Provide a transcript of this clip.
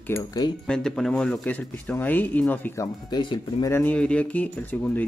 Ok, simplemente ponemos lo que es el pistón ahí y nos fijamos, ok. Si el primer anillo iría aquí, el segundo iría.